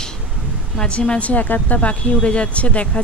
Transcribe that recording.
মাঝে মাঝে এক আধটা পাখি উড়ে যাচ্ছে দেখা।